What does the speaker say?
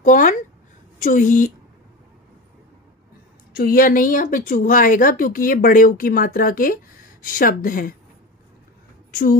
कौन? चूही, चूहिया नहीं, यहाँ पे चूहा आएगा क्योंकि ये बड़े ऊ की मात्रा के शब्द हैं। चू।